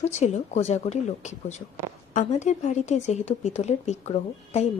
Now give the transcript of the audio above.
ছিল কোজাগরী লক্ষ্মী পুজো। আমাদের বাড়িতে যেহেতু পিতলের বিগ্রহ, তাই।